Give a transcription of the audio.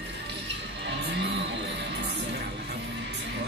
ไม่อ่านแล้วครับ